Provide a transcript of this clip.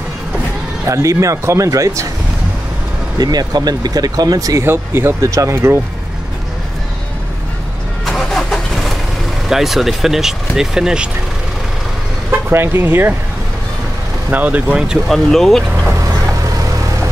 And leave me a comment, right? Leave me a comment, because the comments, it help the channel grow. Guys, so they finished cranking here. Now they're going to unload.